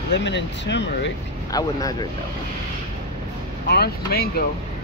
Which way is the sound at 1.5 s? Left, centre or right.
Centre.